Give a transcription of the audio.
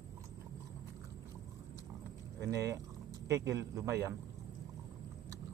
Ini kikil lumayan.